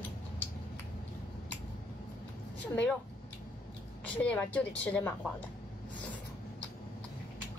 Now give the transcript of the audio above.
扇贝肉，吃这边就得吃这满黄的。